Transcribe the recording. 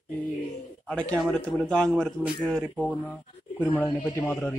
ഈ അടയ്ക്കാ മരത്തുമ്മലും താങ്ങ് മരത്തുമ്മലും കയറി പോകുന്ന കുരുമുളകിനെ പറ്റി മാത്രം അറിയാം.